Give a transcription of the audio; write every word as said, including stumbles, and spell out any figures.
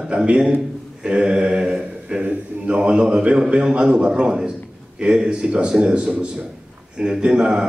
También eh, eh, no, no, veo, veo más nubarrones que situaciones de solución. En el tema.